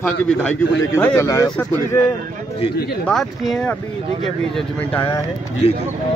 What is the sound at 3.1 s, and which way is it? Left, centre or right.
Speech, centre.